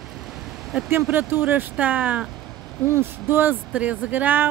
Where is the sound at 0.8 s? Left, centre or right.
Right.